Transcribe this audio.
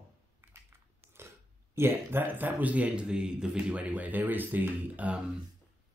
Yeah, that was the end of the video anyway. There is the